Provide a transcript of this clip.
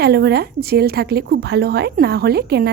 Aloe vera gel থাকলে খুব ভালো হয়, না হলে কেনা।